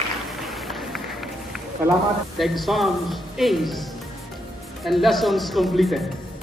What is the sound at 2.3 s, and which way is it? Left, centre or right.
Speech, centre.